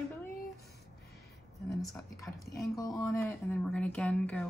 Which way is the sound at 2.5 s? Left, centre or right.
Left.